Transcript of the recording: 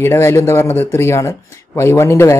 ബിയുടെ വാല്യൂ എന്താ പറഞ്ഞത്? 3 ആണ്. വൈ വണ്ണിന്റെ.